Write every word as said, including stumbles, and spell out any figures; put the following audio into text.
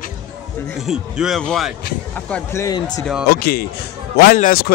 You have what? I've got plenty, dog. Okay. One last question.